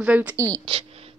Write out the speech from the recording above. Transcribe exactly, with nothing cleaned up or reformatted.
Vote each.